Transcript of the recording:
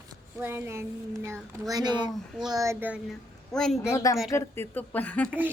वनन one वदन वंदन. मुदाम करते तू पण.